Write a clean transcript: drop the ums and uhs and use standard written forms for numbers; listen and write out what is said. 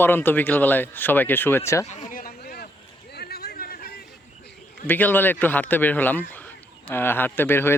পরন্ত বিকেলবেলায় সবাইকে শুভেচ্ছা। বিকেলবেলায় একটু হাঁটতে বের হলাম। হাঁটতে বের হয়ে।